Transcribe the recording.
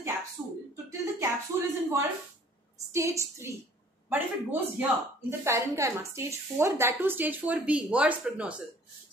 Capsule, so till the capsule is involved, stage 3. But if it goes here in the parenchyma, stage 4, that too stage 4B, worse prognosis.